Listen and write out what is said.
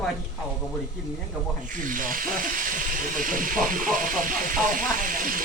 ว่าเขาก็บ่ได้กินหยังก็บ่ให้กินดอก เห็นบ่เพิ่นฟ้องขอเข้ามาหยัง